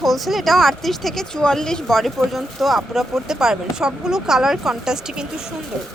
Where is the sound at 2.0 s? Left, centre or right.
Centre.